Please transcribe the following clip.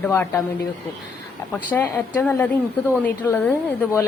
വാട്ടാൻ വേണ്ടി വെക്കും. പക്ഷേ ഏറ്റവും നല്ലത് എനിക്ക് തോന്നിയിട്ടുള്ളത് ഇതുപോലെ.